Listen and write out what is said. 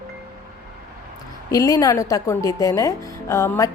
ಇಲ್ಲಿ ನಾನು ತಗೊಂಡಿದ್ದೇನೆ.